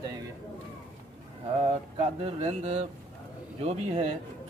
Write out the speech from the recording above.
जाएंगे। कादिर रिंद जो भी है।